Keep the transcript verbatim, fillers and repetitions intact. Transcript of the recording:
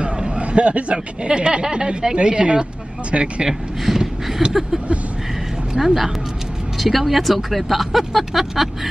It's okay. Thank you. Take care. なんだ、違うやつをくれた。